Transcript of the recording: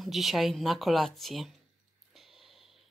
Dzisiaj na kolację.